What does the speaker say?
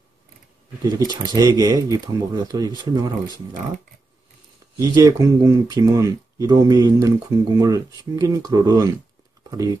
이렇게 자세하게 이 방법을 또 이렇게 설명을 하고 있습니다. 이제 공궁비문 이롬이 있는 궁궁을 숨긴 글은 바로 이